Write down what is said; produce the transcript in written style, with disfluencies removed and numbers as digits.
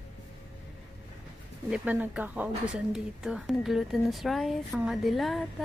Hindi pa nagkakaubusan dito. Glutinous rice, mga dilata.